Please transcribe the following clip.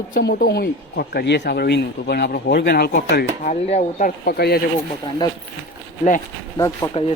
છે મોટો હું. કોક કરીએ છે આપણે એનું તો, પણ આપણે 100 રૂપિયા હાલ કોક કરીએ. હાલ લે, ઉતાર, પકડીએ છે કોક બકરા. ડક લે, ડક પકડીએ.